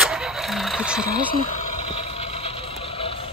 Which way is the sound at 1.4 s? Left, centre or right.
Left.